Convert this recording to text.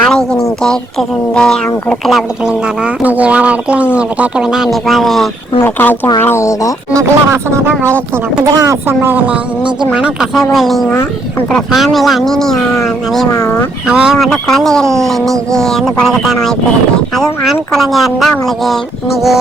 வாடகைக்கு நீங்கள் கேட்டு இருந்து அவங்க கொடுக்கல அப்படின்னு சொல்லியிருந்தாலும் இன்னைக்கு வேற இடத்துல நீங்கள் இப்போ கேட்க வேண்டாம், கண்டிப்பாக அது உங்களுக்கு கிடைக்கும் வாடகை வீடு. இன்னைக்குள்ள ராசி நிறம் வயலட் நிறம். மிதுன ராசி அன்பர்களே, இன்னைக்கு மனக்கசப்புகள் நீங்கும். அப்புறம் ஃபேமிலியில் அந்யோன்யம் அதிகமாகும். அதே மட்டும் குழந்தைகள் இன்னைக்கு வந்து பிறக்கத்தான வாய்ப்பு இருக்கு. அதுவும் ஆண் குழந்தையா இருந்தால் உங்களுக்கு இன்னைக்கு.